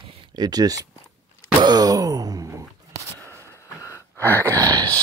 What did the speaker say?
It just boom. Alright, guys.